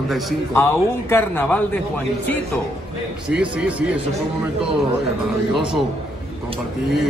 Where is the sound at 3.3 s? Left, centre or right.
Centre.